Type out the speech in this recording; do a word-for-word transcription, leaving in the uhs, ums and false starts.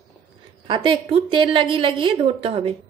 হাতে একটু তেল লাগিয়ে লাগিয়ে ধরতে হবে।